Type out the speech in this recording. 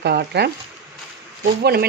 காட்டுறேன். ஒவ்வொன்றுமே.